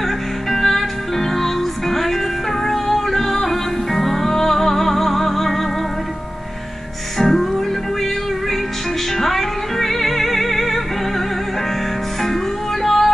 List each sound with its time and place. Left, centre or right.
0.5 s music: centre
7.2 s music: centre
9.2 s music: centre
12.8 s music: centre